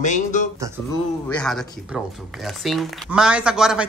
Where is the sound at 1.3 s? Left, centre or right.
Centre.